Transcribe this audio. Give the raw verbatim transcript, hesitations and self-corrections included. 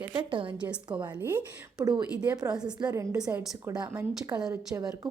అయితే టర్న్ చేసుకోవాలి. ఇప్పుడు ఇదే ప్రాసెస్లో రెండు సైడ్స్ కూడా మంచి కలర్ వచ్చే వరకు.